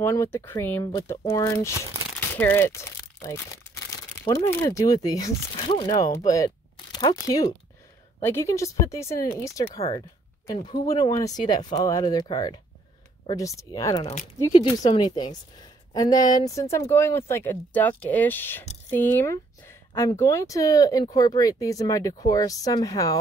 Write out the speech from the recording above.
One with the cream, with the orange carrot. Like, what am I going to do with these? I don't know, but how cute. Like, you can just put these in an Easter card, and who wouldn't want to see that fall out of their card? Or just, I don't know. You could do so many things. And then since I'm going with like a duck-ish theme, I'm going to incorporate these in my decor somehow.